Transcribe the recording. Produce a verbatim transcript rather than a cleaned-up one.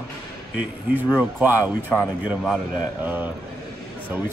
He, he's real quiet. We trying to get him out of that. Uh, so we.